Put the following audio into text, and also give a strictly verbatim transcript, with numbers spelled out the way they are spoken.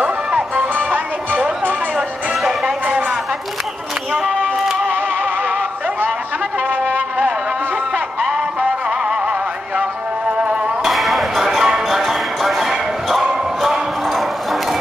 会還暦同窓会を祝して大座山赤 T シャツに身を包み、集いし仲間たち、もうろくじゅっさい。